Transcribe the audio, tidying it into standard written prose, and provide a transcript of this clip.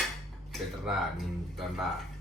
เป็นตราเงินดอลลาร์